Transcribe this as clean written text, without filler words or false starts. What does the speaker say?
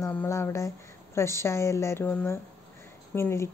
നമ്മളവിടെ ഫ്രഷായി എല്ലാവരും ഒന്ന് ഇങ്ങനെ.